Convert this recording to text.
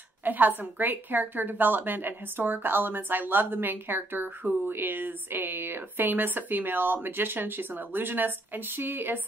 It has some great character development and historical elements. I love the main character, who is a famous female magician. She's an illusionist, and she is